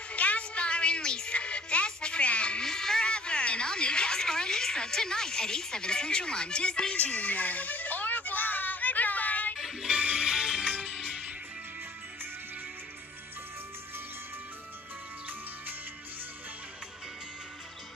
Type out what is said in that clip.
Gaspar and Lisa, best friends forever. And all new Gaspar and Lisa tonight at 8, 7 central on Disney Junior. Au revoir. Goodbye.